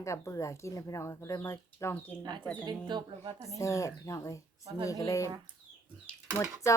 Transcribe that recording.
ก็เบื่อกินแล้วพี่น้องเอ้ยก็เลยมาลองกินตำกล้วยตานี แซ่บพี่น้องเอ้ย นี่ก็เลย หมดจ